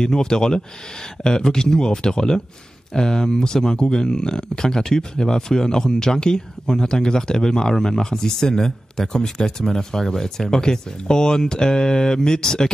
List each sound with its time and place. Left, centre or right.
0.0 s speech: centre